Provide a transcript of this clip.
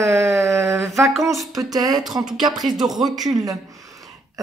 Vacances peut-être, en tout cas prise de recul.